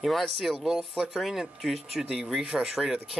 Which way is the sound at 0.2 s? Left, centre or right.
Centre.